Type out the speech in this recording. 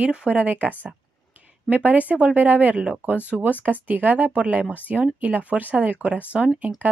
Fuera de casa. Me parece volver a verlo, con su voz castigada por la emoción y la fuerza del corazón en cada.